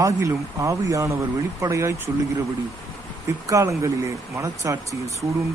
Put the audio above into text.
ஆகிலும் ஆவியானவர் வெளிப்படையாய்ச் சொல்லுகிறபடி பிற்காலங்களிலே மனச்சாட்சியில்.